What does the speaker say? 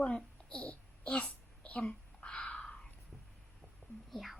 วง ASMR เดี๋ยว